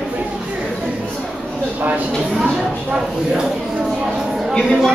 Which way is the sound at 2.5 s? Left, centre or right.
Centre.